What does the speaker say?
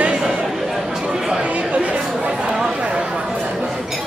第一个先然后再来。